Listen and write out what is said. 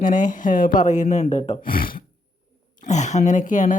അങ്ങനെ പറയുന്നുണ്ട് കേട്ടോ. അങ്ങനെയൊക്കെയാണ്.